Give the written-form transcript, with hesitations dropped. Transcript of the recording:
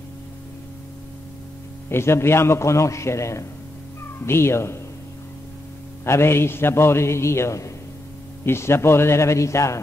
E sappiamo conoscere Dio, avere il sapore di Dio, il sapore della verità.